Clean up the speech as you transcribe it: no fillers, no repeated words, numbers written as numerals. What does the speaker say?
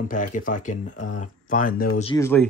Pack if I can find those. Usually